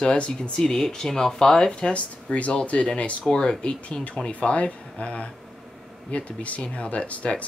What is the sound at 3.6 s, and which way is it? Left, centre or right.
Speech, left.